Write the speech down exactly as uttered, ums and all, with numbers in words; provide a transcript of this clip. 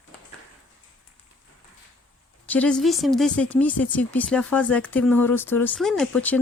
Через вісім-десять місяців після фази активного росту рослини починається.